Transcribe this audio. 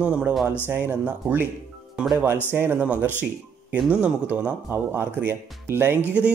നമ്മുടെ വാത്സ്യായൻ എന്ന പുള്ളി, നമ്മുടെ വാത്സ്യായൻ എന്ന മഹർഷി എന്നും നമുക്ക് തോന്നാം. ആർക്കറിയാം. ലൈംഗികതയെ.